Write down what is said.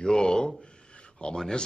Yo, ama ne